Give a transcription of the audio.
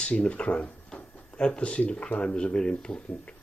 Scene of crime. At the scene of crime is a very important.